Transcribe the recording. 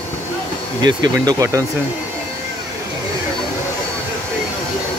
ये इसके window curtains हैं।